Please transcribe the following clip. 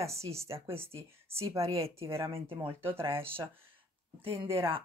Assiste a questi siparietti veramente molto trash tenderà